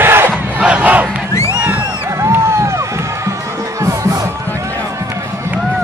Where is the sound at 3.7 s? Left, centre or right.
Right.